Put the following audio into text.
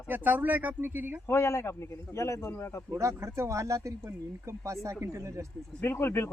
या चारूला कापणी केली का? हो, याला कापणी केली, याला दोन वेळा कापणी केली. थोडा खर्च वाढला तरी पण इन्कम 5-6 क्विंटल जास्त येते. बिलकुल बिलकुल.